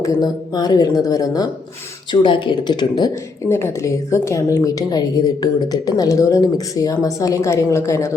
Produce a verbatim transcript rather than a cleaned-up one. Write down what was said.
ഒന്ന് മാറി വരുന്നത് വരെ ഒന്ന് ചൂടാക്കി എടുത്തിട്ടുണ്ട്. എന്നിട്ട് അതിലേക്ക് ക്യാമൽ മീറ്റും കഴുകിയത് ഇട്ട് കൊടുത്തിട്ട് നല്ലതുപോലെ ഒന്ന് മിക്സ് ചെയ്യുക. മസാലയും കാര്യങ്ങളൊക്കെ അതിനകത്ത്.